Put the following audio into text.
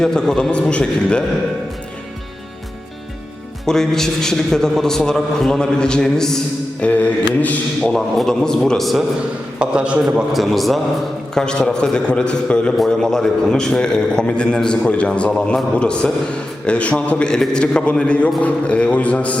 Yatak odamız bu şekilde. Burayı bir çift kişilik yatak odası olarak kullanabileceğiniz geniş olan odamız burası. Hatta şöyle baktığımızda karşı tarafta dekoratif böyle boyamalar yapılmış ve komodinlerinizi koyacağınız alanlar burası. Şu an tabii elektrik aboneliği yok. O yüzden size